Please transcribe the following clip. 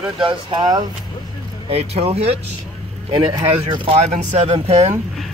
It does have a tow hitch, and it has your 5 and 7 pin.